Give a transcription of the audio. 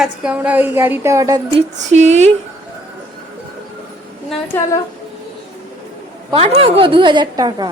আজকে আমরা ওই গাড়িটা অর্ডার দিচ্ছি। না চলো পাঠাও গো 2000 টাকা।